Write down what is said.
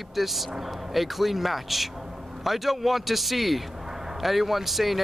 This a clean match. I don't want to see anyone saying